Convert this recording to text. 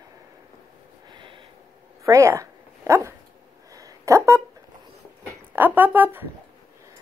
Freya, up. Up, up. Up, up, up.